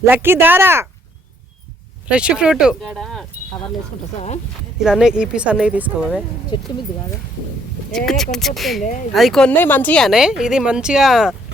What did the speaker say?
Lucky దారా fresh fruit. ఇది అన్నీ ఈ పీస్ అన్నీ తీసుకోవే. చెట్టు మీద కాదు. అది కొన్ని మంచిగానే, ఇది మంచిగా.